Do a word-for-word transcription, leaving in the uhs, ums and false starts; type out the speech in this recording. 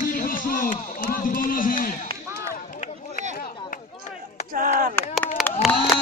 Beautiful stroke above the bowler's head.